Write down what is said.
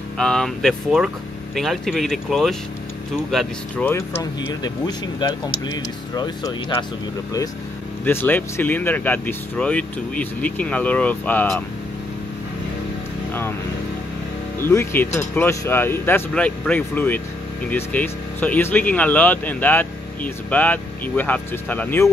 The fork, then activate the clutch too, got destroyed from here. The bushing got completely destroyed, so it has to be replaced. The slave cylinder got destroyed too. It's leaking a lot of liquid clutch, that's brake fluid in this case. So it's leaking a lot, and that is bad. We have to install a new